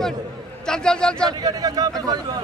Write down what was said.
چل، چل، چل، چل۔